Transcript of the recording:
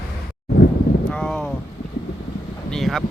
อ๋อ นี่ครับ